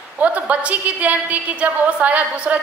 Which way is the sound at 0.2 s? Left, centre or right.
Right.